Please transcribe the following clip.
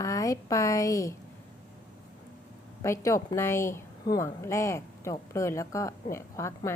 ายไปจบในห่วงแรกจบเลยแล้วก็เนี่ยควักมา